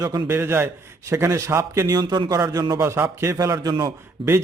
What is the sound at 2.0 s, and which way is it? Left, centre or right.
Speech, right.